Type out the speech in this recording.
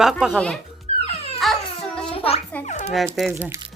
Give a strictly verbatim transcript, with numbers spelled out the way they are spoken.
Bak bakalım. Al şunu da çöpe at sen. Ver teyze.